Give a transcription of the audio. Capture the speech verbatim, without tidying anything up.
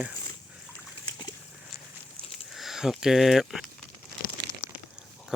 Okay.